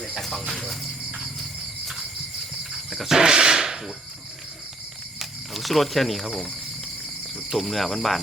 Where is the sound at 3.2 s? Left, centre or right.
Right.